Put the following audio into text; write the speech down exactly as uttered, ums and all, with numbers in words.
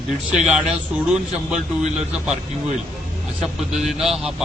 दीडशे गाड्या सोडून शंभर टू व्हीलरचं पार्किंग होईल, अशा पद्धतीनं हा.